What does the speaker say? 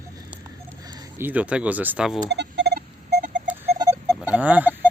I do tego zestawu, dobra.